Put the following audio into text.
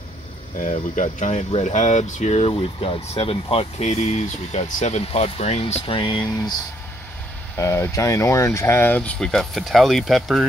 We got giant red habs here. We've got 7-pot Katie's. We got 7-pot brain strains. Giant orange habs. We got Fatalii peppers.